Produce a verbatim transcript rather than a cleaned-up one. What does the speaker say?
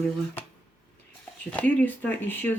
чотириста і ще.